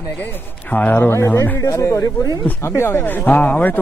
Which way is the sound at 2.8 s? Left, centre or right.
Left.